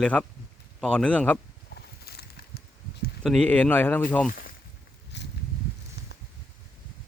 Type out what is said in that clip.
เลยครับ ต่อเนื่องครับ ตัวนี้เอ็นหน่อยครับท่านผู้ชม